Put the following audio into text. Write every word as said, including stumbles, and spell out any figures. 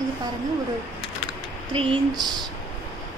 இது பாருங்கள், ஒரு த்ரீ இன்ச்.